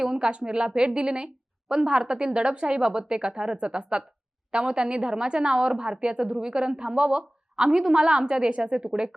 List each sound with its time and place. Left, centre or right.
0.0 s a woman's voice: centre